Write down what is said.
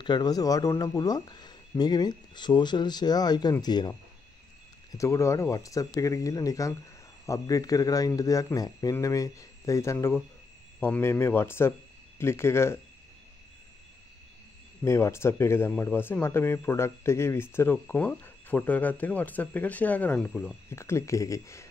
කරාට පස්සේ ඔයාට ඕන නම් පුළුවන් මේකේ මේ social share icon තියෙනවා. එතකොට ඔයාට WhatsApp එකට ගිහිල්ලා නිකන් අප්ඩේට් කර කර ඉන්න දෙයක් නෑ. මෙන්න මේ දැන් හිතන්නකෝ මම මේ WhatsApp click එක මේ WhatsApp එක දැම්මට පස්සේ මට මේ ප්‍රොඩක්ට් එකේ විස්තර ඔක්කොම ෆොටෝ එකත් එක්ක WhatsApp එකට ෂෙයා කරන්න පුළුවන්. එක ක්ලික් එකකින්.